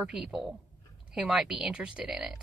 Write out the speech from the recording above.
People who might be interested in it.